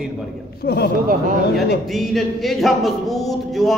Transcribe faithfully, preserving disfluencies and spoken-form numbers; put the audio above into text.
बन गया। यानी दीन एजा मजबूत।